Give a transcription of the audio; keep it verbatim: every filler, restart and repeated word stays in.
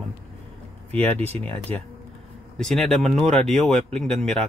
Via di sini aja. Di sini ada menu radio, weblink, dan Miracle.